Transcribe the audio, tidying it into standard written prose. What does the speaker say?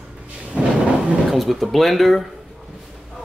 Comes with the blender.